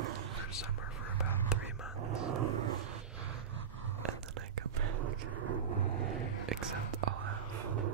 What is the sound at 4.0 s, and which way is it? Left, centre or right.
Whispering, right.